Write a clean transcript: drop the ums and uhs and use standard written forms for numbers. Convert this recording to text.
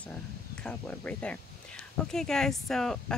There's a cobweb right there. Okay guys, so I